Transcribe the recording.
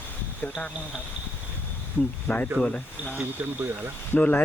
เจอทากมั้งครับ หลายตัวเลย กินจนเบื่อแล้ว โดนหลาย